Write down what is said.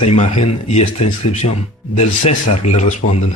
Imagen y esta inscripción? Del César, le responden.